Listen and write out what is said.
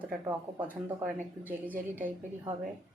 অতটা টকও পছন্দ করেন, একটু জেলি জেলি টাইপেরই হবে।